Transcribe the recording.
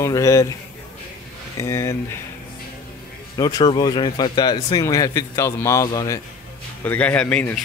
Cylinder head and no turbos or anything like that. This thing only had 50,000 miles on it, but the guy had maintenance.